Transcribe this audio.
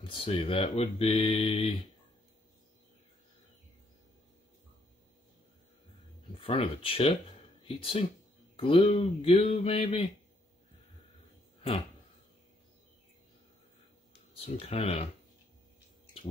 Let's see, that would be in front of the chip. Heatsink glue goo, maybe? Huh. Some kind of, it's